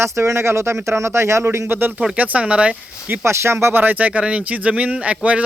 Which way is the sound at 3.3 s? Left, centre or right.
Right.